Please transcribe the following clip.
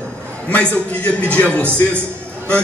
Mas eu queria pedir a vocês,